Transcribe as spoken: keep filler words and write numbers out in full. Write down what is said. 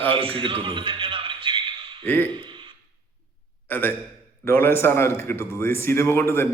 അവർക്ക് കിട്ടുന്നത്. ഈ അതെ, ഡോളേഴ്സാണ് അവർക്ക് കിട്ടുന്നത് ഈ സിനിമ കൊണ്ട് തന്നെ.